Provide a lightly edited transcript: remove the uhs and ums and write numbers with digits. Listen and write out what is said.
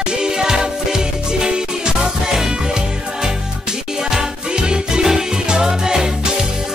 Ndiyafiti opemphera, ndiyafiti opemphera.